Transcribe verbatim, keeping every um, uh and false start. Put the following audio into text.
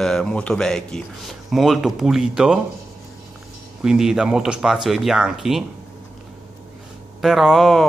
molto vecchi, molto pulito, quindi dà molto spazio ai bianchi, però.